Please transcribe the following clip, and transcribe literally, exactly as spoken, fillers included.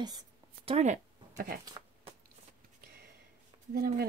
Yes, darn it. Okay. Then I'm gonna